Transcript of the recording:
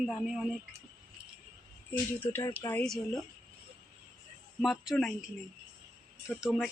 দামে অনেক। এই জুতোটার প্রাইস হলো মাত্র 99। তো তোমরা।